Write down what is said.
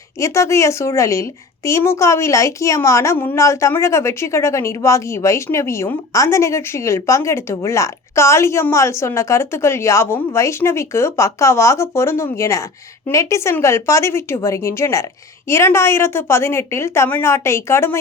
இத்தகைய சூழலில் திமுகவில் ஐக்கியமான முன்னாள் தமிழக வெற்றிக்கழக நிர்வாகி வைஷ்ணவியும் அந்த நிகழ்ச்சியில் பங்கெடுத்துள்ளார். காளியம்மாள் சொன்ன கருத்துக்கள் யாவும் வைஷ்ணவிக்கு பக்காவாக பொருந்தும் என நெட்டிசன்கள் பதிவிட்டு வருகின்றனர். 2018 தமிழ்நாட்டை கடுமையாக